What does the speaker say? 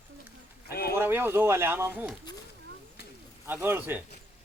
અહીં ઓરા એવું જોવા લે, આમ આમ હું આ ગળ છે.